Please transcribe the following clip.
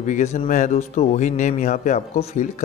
Notification में है दोस्तों वही नेम यहाँ पे आपको फिल।